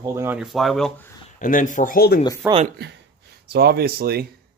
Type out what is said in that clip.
Holding on your flywheel. And then for holding the front, so obviously